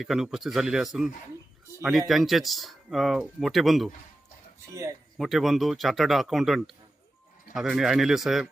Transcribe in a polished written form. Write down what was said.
ठिकाणी उपस्थित झालेले असून आणि त्यांचेच मोठे बंधू चार्टर्ड अकाउंटंट आदरणीय आयनेले साहेब.